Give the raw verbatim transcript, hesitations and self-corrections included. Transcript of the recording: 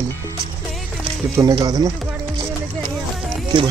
जब तुमने कहा था ना कि।